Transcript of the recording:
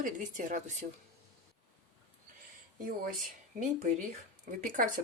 200 градусів. І ось мій пиріг випікався.